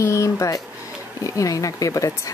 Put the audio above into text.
But you know, you're not gonna be able to